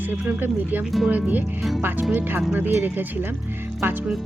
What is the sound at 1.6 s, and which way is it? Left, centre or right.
Speech, centre.